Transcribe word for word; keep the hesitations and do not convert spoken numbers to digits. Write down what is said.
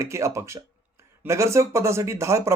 अपक्ष. नगरसेवक पदासाठी दहा.